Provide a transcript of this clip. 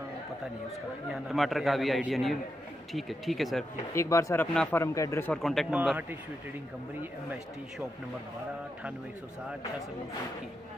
पता नहीं है उसका। यहाँ टमाटर का भी आइडिया नहीं है। ठीक है, ठीक है सर। एक बार सर अपना फर्म का एड्रेस और contact number. Hateshwari trading company, MST, shop number 12, 98160 66921।